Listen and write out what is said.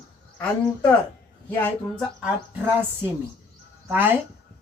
अंतर हे आहे तुमचं 18 सेमी. काय?